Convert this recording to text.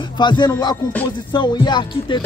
Fazendo a composição e a arquitetura.